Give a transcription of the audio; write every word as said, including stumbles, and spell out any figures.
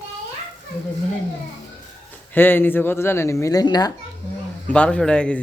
হে নিচে কত জানেন? মিলেন না, বারোশো টাকা কেজি।